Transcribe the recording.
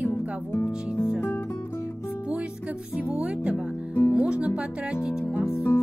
И у кого учиться. В поисках всего этого можно потратить массу.